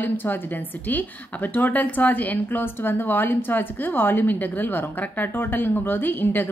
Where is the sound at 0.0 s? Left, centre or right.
Left.